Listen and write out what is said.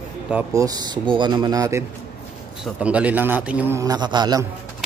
Tapos subukan naman natin. So tanggalin lang natin yung nakakalang.